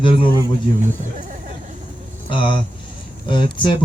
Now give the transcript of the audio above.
Підірнули будівлю. Так. Це.